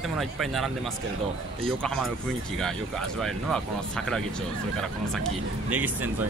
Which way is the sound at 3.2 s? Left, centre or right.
Centre.